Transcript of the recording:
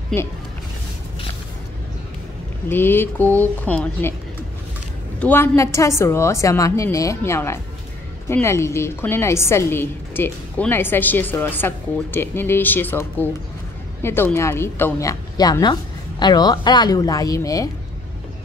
2 4 9ခွန်2။ သူကနှစ်ထပ်ဆိုတော့ ဆရာမ2နဲ့မြှောက်လိုက် 2နဲ့လီ4 9နဲ့14 1 9နဲ့18ဆိုတော့19 1 2 4 8ဆိုတော့9 2 3ညလီ3ညရမနော်။ အဲ့တော့ အဲ့ဒါလေးကိုလာရေးမယ်။